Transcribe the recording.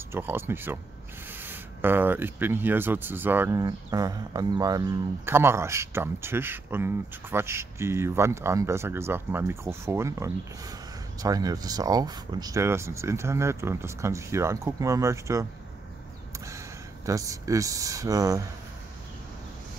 Durchaus nicht so. Ich bin hier sozusagen an meinem Kamerastammtisch und quatsch die Wand an, besser gesagt mein Mikrofon, und zeichne das auf und stelle das ins Internet und das kann sich jeder angucken, wer möchte. Das ist